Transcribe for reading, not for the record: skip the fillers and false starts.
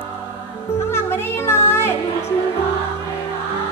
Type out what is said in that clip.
ข้างหลังไม่ได้ยินเลย